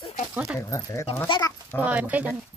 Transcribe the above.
Rồi, ok.